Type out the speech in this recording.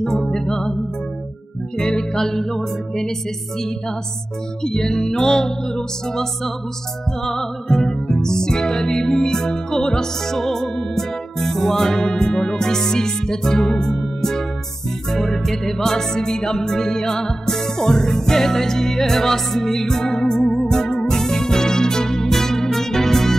No te dan el calor que necesitas y en otros vas a buscar. Si te di mi corazón cuando lo quisiste tú, ¿por qué te vas, vida mía? ¿Por qué te llevas mi luz?